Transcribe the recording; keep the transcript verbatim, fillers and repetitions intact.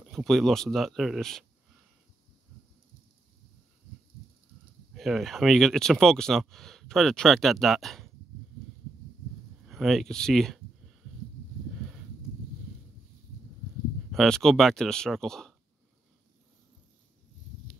Completely lost the dot. There it is. Yeah, I mean, you can, it's in focus now. Try to track that dot. All right, you can see. All right, let's go back to the circle.